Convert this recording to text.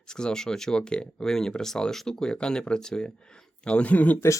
Сказав, що чуваки, ви мені прислали штуку, яка не працює. А вони мені пишуть.